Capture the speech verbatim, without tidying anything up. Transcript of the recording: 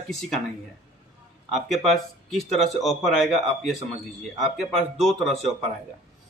किसी का नहीं है। आपके पास किस तरह से ऑफर आएगा आप ये समझ लीजिए। आपके पास दो तरह से ऑफर आएगा।